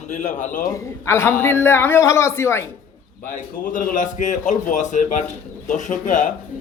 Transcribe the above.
আলহামদুলিল্লাহ ভালো। আলহামদুলিল্লাহ, আমিও ভালো আছি ভাই। ভাই, কবুতরগুলো আজকে অল্প আছে, বাট দর্শকরা।